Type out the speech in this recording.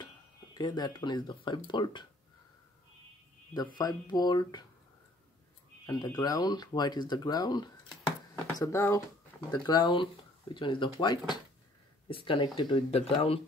Okay, that one is the 5 volt, the 5 volt, and the ground, white is the ground. So now the ground, which one is the white, is connected with the ground.